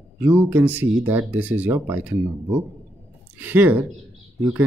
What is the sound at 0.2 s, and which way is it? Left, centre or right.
Speech, right.